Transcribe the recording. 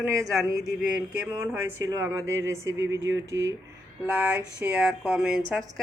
জানিয়ে দিবেন কেমন হয়েছিল আমাদের রেসিপি ভিডিওটি। Like, share, comment, subscribe.